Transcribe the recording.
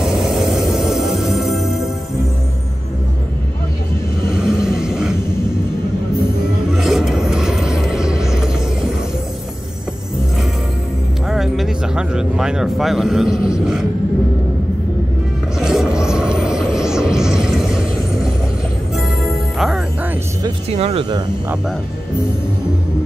Alright, mini's 100, minor 500. Alright, nice. 1500 there. Not bad.